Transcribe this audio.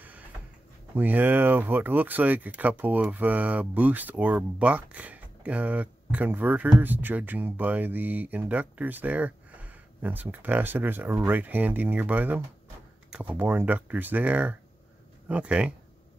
We have what looks like a couple of boost or buck converters, judging by the inductors there, and some capacitors are right handy nearby them. A couple more inductors there. Okay.